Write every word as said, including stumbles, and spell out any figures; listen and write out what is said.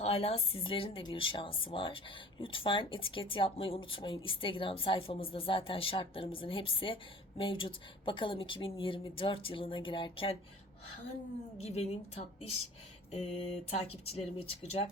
Hala sizlerin de bir şansı var. Lütfen etiket yapmayı unutmayın. Instagram sayfamızda zaten şartlarımızın hepsi mevcut. Bakalım iki bin yirmi dört yılına girerken hangi benim tatlış, e, takipçilerime çıkacak?